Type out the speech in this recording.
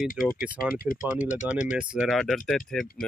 जो किसान फिर पानी लगाने में ज़रा डरते थे।